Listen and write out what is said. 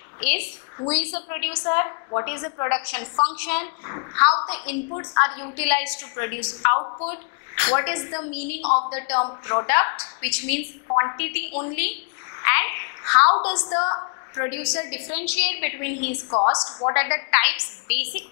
Is who is a producer, what is the production function, how the inputs are utilized to produce output, what is the meaning of the term product, which means quantity only, and how does the producer differentiate between his cost, what are the types, basic